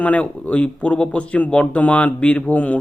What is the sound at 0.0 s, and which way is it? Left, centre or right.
Speech, left.